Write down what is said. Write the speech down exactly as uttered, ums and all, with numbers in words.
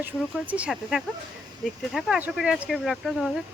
শুরু করছি, সাথে থাকো, দেখতে থাকো। আশা করি আজকের ব্লগটা তোমাদের।